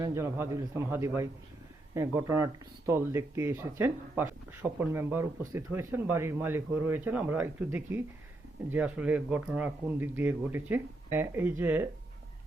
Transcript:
জনাব হাদিউল ইসলাম হাদি ভাই ঘটনাস্থল দেখতে এসেছেন। স্বপন মেম্বার উপস্থিত হয়েছেন, বাড়ির মালিকও রয়েছেন। আমরা একটু দেখি যে আসলে ঘটনা কোন দিক দিয়ে ঘটেছে। এই যে।